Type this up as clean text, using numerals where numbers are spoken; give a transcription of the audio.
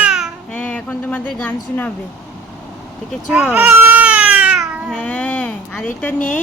হ্যাঁ, এখন তোমাদের গান শোনাবে, ঠিক আছে? হ্যাঁ, আর এটা নেই।